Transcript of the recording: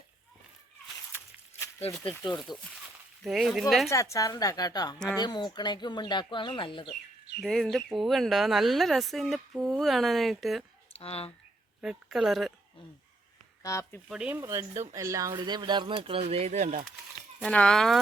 എടുത്തിട്ട് കൊടുത്തു. ദേ ഇതിന്റെ കുറച്ച് അച്ചാറുണ്ടാക്കാം കേട്ടോ. അതേ മൂക്കണേക്ക് മുമ്പ് ഉണ്ടാക്കുവാണ് നല്ലത്. ദേ ഇതിന്റെ പൂവ് കണ്ടോ? നല്ല രസം ഇതിന്റെ പൂവ് കാണാനായിട്ട്. Red colour. കാപ്പിപ്പൊടിയും റെഡും എല്ലാം കൂടി ഇതേ വിടർന്ന് നിൽക്കണത്. ഇതേ ഇത് കണ്ടോ? ഞാൻ.